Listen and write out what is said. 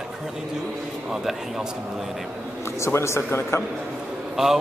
Currently do that Hangouts can really enable. So when is that going to come?